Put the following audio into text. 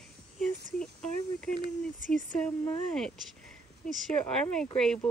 Yes, we are. We're going to miss you so much. We sure are, my gray boy.